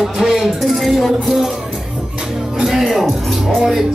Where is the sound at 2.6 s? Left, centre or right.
Centre.